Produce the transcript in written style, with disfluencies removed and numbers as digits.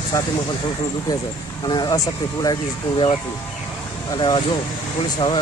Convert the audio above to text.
છાતીમાં પણ થોડું થોડું દુખે છે અને અશક્તિ ફૂલ આવી ગઈ છે પૂર વ્યવહારથી. અને જો પોલીસ હવે.